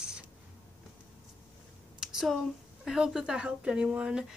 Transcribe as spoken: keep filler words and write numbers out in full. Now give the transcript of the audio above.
So I hope that that helped anyone.